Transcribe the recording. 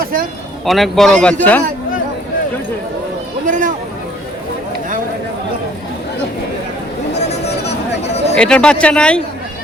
অনেক বড় বাচ্চা। এটার বাচ্চা নাই?